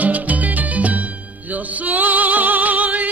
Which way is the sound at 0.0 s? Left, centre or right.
Right.